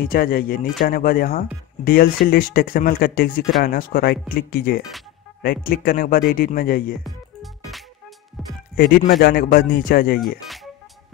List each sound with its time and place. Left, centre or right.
0.0 s speech: left
8.7 s speech: left
10.2 s music: centre